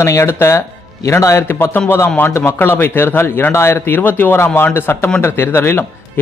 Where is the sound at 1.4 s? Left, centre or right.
Left.